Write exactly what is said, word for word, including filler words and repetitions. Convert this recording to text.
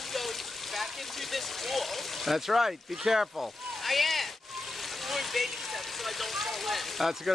Going back into this pool. That's right. Be careful. I am. I'm doing baby steps so I don't fall in. That's a good.